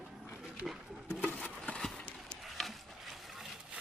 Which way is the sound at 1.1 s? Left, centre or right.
Left.